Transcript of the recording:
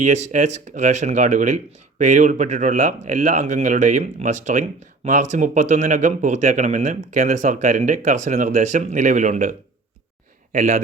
DHH ration കാർഡുകളിൽ പേര് ഉൾപ്പെട്ടിട്ടുള്ള എല്ലാ അംഗങ്ങളുടെയും മസ്റ്ററിംഗ് മാർച്ച് 31-നകം പൂർത്തിയാക്കണമെന്ന് കേന്ദ്ര സർക്കാരിന്റെ കർശന നിർദ്ദേശം നിലവിലുണ്ട്. എല്ലാ.